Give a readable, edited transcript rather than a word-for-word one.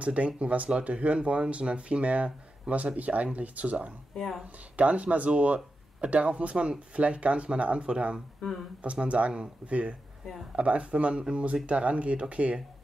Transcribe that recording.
Zu denken, was Leute hören wollen, sondern vielmehr, was habe ich eigentlich zu sagen. Gar nicht mal so, darauf muss man vielleicht gar nicht mal eine Antwort haben, was man sagen will. Aber einfach, wenn man in Musik da rangeht, okay,